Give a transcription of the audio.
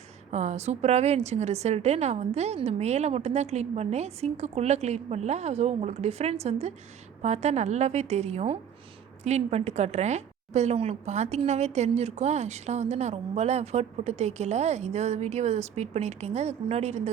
சூப்பராகவே இருந்துச்சுங்க ரிசல்ட்டு. நான் வந்து இந்த மேலே மட்டும்தான் க்ளீன் பண்ணேன், சிங்க்குள்ளே க்ளீன் பண்ணல. ஸோ உங்களுக்கு டிஃப்ரென்ஸ் வந்து பார்த்தா நல்லாவே தெரியும். க்ளீன் பண்ணிட்டு காட்டுறேன். இப்போ இதில் உங்களுக்கு பார்த்தீங்கன்னாவே தெரிஞ்சிருக்கும். ஆக்சுவலாக வந்து நான் ரொம்பலாம் எஃபர்ட் போட்டு தேய்க்கல. இந்த வீடியோ ஸ்பீட் பண்ணியிருக்கேங்க. அதுக்கு முன்னாடி இருந்த